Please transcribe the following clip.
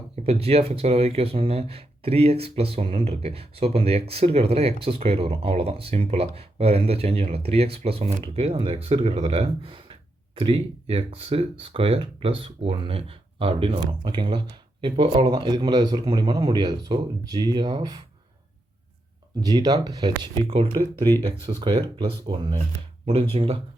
இப்போ G of எக்ஸோட equation என்ன? Three X plus ஒன்றுன்னு இருக்குது. ஸோ இப்போ இந்த எக்ஸ் இருக்கிற இடத்துல எக்ஸ் ஸ்கொயர் வரும். அவ்வளோதான், சிம்பிளாக. வேறு எந்த சேஞ்சும் இல்லை. Three X plus ஒன்றுன்னு இருக்குது. அந்த எக்ஸ் இருக்கிற இடத்துல three x square plus ஒன்று அப்படின்னு வரும். ஓகேங்களா? இப்போது அவ்வளோதான். இதுக்கு மேலே சுருக்க முடியுமானா முடியாது. So g of g dot h equal to three x square plus ஒன்று. முடிஞ்சுங்களா?